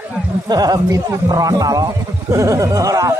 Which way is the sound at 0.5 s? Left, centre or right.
Right.